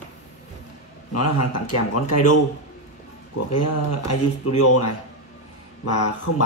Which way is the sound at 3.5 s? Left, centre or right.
Left.